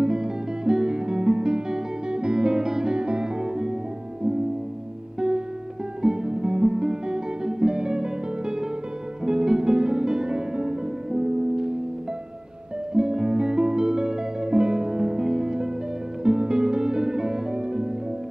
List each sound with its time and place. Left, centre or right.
0.0 s music: right
3.0 s music: right
6.0 s music: right
12.9 s music: right